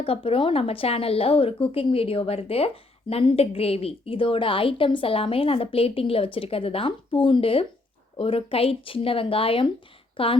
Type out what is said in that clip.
அதுக்கப்புறம் நம்ம சேனலில் ஒரு குக்கிங் வீடியோ வருது, நண்டு கிரேவி. இதோட ஐட்டம்ஸ் எல்லாமே நான் அந்த பிளேட்டிங்கில் வச்சுருக்கிறது தான். பூண்டு, ஒரு கை சின்ன வெங்காயம், காஞ்ச.